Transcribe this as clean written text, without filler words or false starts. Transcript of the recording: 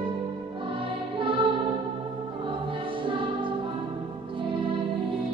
Beim Lauf auf der Schlachtbank der